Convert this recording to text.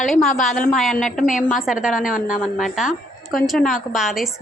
మా బాధలు మా అన్నట్టు మేము మా సరదాలోనే ఉన్నామన్నమాట. కొంచెం నాకు బాధేసింది.